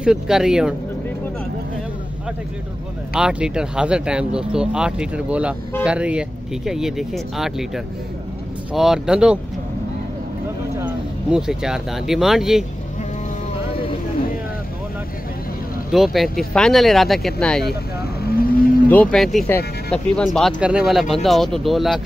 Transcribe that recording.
शुद्ध कर रही है? 8 लीटर हाजिर टाइम दोस्तों, 8 लीटर बोला कर रही है, ठीक है। ये देखें 8 लीटर। और दंदों मुंह से 4 दांत। डिमांड जी 2.35। फाइनल इरादा कितना है जी? 2.35 है तकरीबन। बात करने वाला बंदा हो तो 2 लाख।